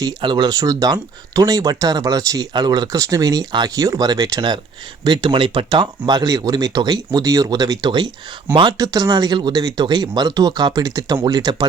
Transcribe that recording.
அலுவலர் சுல்தான், துணை வட்டார வளர்ச்சி அலுவலர் கிருஷ்ணவேணி ஆகியோர் வரவேற்றனர். வீட்டுமனை பட்டா, மகளிர் உரிமைத் தொகை, முதியோர் உதவித்தொகை, மாற்றுத்திறனாளிகள் உதவித்தொகை, மருத்துவ காப்பீடு திட்டம் உள்ளிட்ட